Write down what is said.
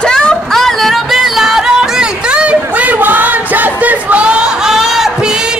Two, a little bit louder. 3, 3. We want justice for our people.